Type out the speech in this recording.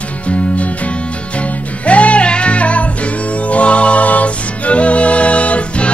Head out, who wants to go?